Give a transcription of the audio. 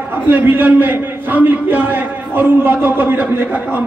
अपने विजन में शामिल किया है और उन बातों को भी रखने का काम।